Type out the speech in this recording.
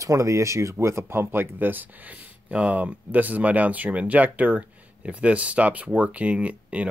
It's one of the issues with a pump like this. This is my downstream injector. If this stops working,